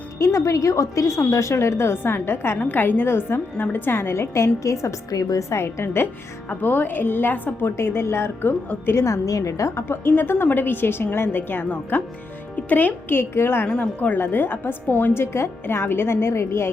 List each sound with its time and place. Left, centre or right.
0.2 s a woman's voice: left
2.6 s a woman's voice: left
6.5 s a woman's voice: left
7.9 s a woman's voice: left
9.0 s a woman's voice: left
9.9 s a woman's voice: left
13.7 s speech: left
14.2 s a woman's voice: left